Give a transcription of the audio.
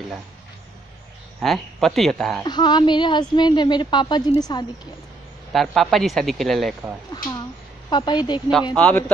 हैं पति होता है? हाँ, मेरे हस्बैंड है, मेरे पापा जी ने शादी किया था। तार पापा जी शादी के लेकर? हाँ, पापा ही देखने गए थे। तो अब।